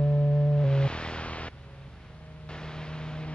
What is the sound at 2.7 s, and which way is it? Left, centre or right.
Vehicle, left.